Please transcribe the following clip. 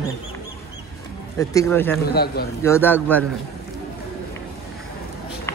Hrithik Roshan Jodha Akbar में।